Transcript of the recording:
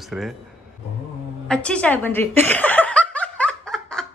दूसरे। अच्छी चाय बन रही।